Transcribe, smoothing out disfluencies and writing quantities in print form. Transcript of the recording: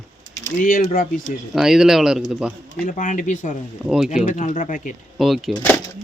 இது 7 ரூபா பீஸ் இது. இதில் எவ்வளோ இருக்குதுப்பா? இதில் 12 பீஸ் வரும் இது. ஓகே. 84 ரூபா packet. Okay okay.